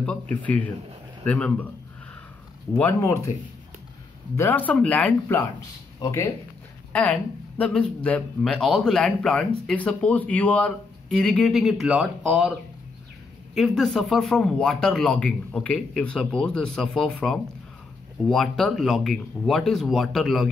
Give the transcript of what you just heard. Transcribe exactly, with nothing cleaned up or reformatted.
Of diffusion. Remember, one more thing. There are some land plants, okay, and that means that all the land plants, if suppose you are irrigating it lot, or if they suffer from water logging, okay, if suppose they suffer from water logging. What is water logging?